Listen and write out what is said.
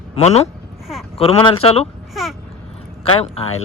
म्हणू करू म्हणाल चालू काय आयला.